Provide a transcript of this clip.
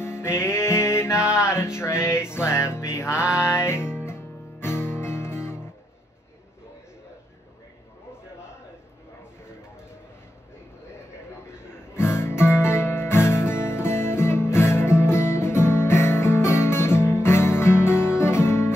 Be not a trace left behind.